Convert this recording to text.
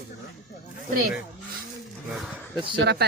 Tre.